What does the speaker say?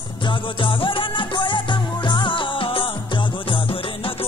జాగో జాగో రే నా కోయ తమ్ముడా, జాగో జాగో రే నా.